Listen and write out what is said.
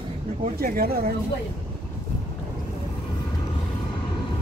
මේ කෝච්චියක් යනවා රයින්.